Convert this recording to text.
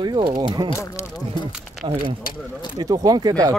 Digo. No. Ah, bueno. ¿Y tú, Juan, qué tal?